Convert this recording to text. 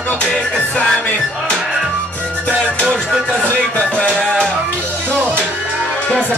A béke számít, te most utazék befele. No, persze.